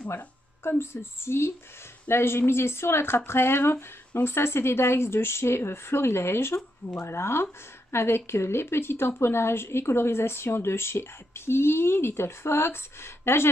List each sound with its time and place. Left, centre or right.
0.7 s a woman's voice: left